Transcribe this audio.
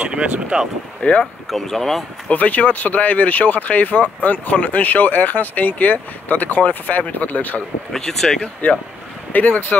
Als je die mensen betaalt, Ja? dan komen ze allemaal. Of weet je wat, zodra je weer een show gaat geven, gewoon een show ergens, één keer, dat ik gewoon even 5 minuten wat leuks ga doen. Weet je het zeker? Ja. Ik denk dat ik ze